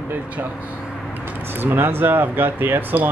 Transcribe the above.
Big chops. This is Monanza. I've got the Epsilon